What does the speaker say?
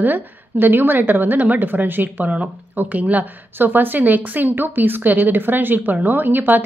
இந்த நியூமரேட்டர் வந்து நம்ம டிஃபரன்ஷியேட் பண்ணணும். ஓகேங்களா? ஸோ ஃபஸ்ட் இந்த X into B square இதை டிஃபரன்ஷியேட் பண்ணணும். இங்கே.